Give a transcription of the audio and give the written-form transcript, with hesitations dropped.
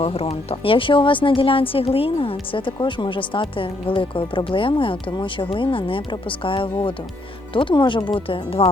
Ґрунту. Якщо у вас на ділянці глина, це також може стати великою проблемою, тому що глина не пропускає воду. Тут може бути два